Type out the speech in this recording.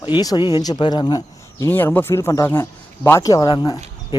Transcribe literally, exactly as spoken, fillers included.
ஈஸ்வரியும் எழுந்துச்சு போயிடுறாங்க. இனியா ரொம்ப ஃபீல் பண்ணுறாங்க. பாக்கியா வராங்க.